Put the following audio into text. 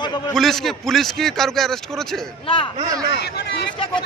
Police কি কারোকে arrest করেছে? না, পুলিশকে।